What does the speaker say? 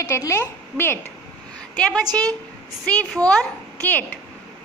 એટલે બેટ. ત્યાર પછી C for cat.